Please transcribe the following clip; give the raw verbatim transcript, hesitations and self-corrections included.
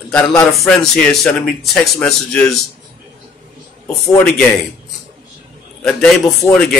I got a lot of friends here sending me text messages before the game, a day before the game.